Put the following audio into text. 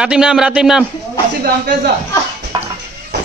Ratim nam, Ratim nam.